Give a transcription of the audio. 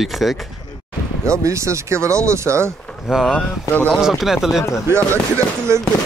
Ik gek. Ja, Mies, dat is een keer wat anders, hè? Ja, wat anders dan knetterlinten. Ja, dat knetterlinten.